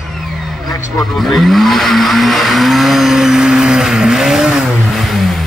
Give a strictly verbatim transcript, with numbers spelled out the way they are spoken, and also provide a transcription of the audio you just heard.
Next one will be.